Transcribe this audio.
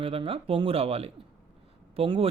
విధంగా పొంగు రావాలి. పొంగు.